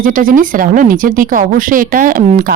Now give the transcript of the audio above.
যেটা জিনিস সেটা হলো নিচের দিকে অবশ্যই একটা।